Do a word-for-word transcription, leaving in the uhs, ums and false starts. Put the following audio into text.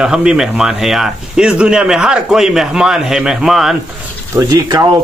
हम भी मेहमान हैं यार, इस दुनिया में हर कोई मेहमान है, मेहमान। तो जी खाओ।